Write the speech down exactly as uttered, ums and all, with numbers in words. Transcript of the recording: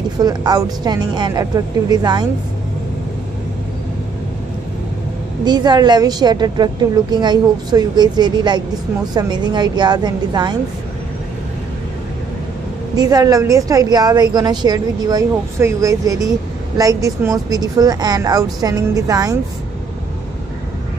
Beautiful, outstanding and attractive designs. These are lavish yet attractive looking. I hope so you guys really like this most amazing ideas and designs. These are loveliest ideas I gonna share with you. I hope so you guys really like this most beautiful and outstanding designs.